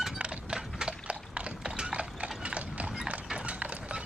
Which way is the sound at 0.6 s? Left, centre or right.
Centre.